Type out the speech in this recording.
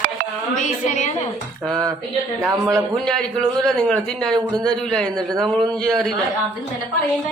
ഭീഷണിയാണ്. ആ, നമ്മളെ പുന്നാരിക്കളൊന്നുമില്ല, നിങ്ങളെ തിന്നാനും കൂടി തരൂല. എന്നിട്ട് നമ്മളൊന്നും ചെയ്യാറില്ല. അത് ഇന്നലെ പറയണ്ട.